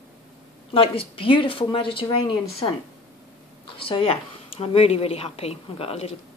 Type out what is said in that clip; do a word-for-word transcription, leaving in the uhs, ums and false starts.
Like this beautiful Mediterranean scent. So yeah, I'm really, really happy. I got a little